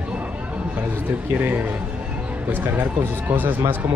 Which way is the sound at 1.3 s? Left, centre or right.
Right.